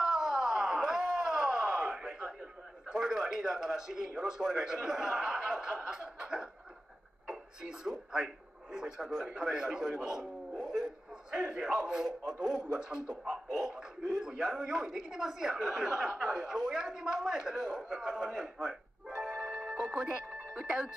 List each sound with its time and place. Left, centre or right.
0.0 s a sound: centre
2.9 s a man's voice: centre
7.8 s a woman's voice: centre
10.8 s a sound: centre
14.1 s a woman's voice: centre
19.0 s music: centre